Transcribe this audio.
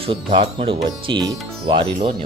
పరిశుద్ధాత్ముడు వచ్చి వారిలో.